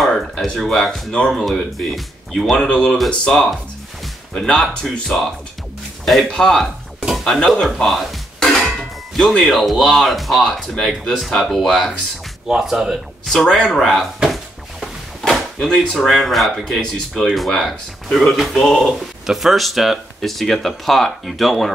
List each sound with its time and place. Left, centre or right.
0.0 s speech: centre
2.5 s speech: centre
6.3 s dishes: centre
7.6 s music: centre
9.4 s a man's voice: centre
13.3 s speech: centre
13.7 s speech: centre
15.2 s a sound: centre
15.6 s speech: centre